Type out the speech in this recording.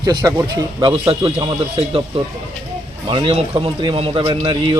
চেষ্টা করছি, ব্যবস্থা চলছে আমাদের সেচ দপ্তর। মাননীয় মুখ্যমন্ত্রী মমতা ব্যানার্জি।